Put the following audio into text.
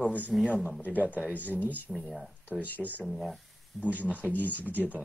В измененном. Ребята, извините меня, то есть если меня будете находить где-то.